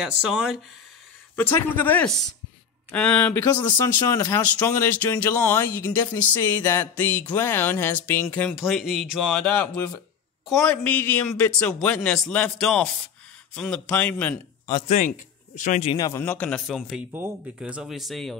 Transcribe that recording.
Outside. But take a look at this. Because of the sunshine of how strong it is during July, you can definitely see that the ground has been completely dried up with quite medium bits of wetness left off from the pavement, I think. Strangely enough, I'm not going to film people because obviously I'll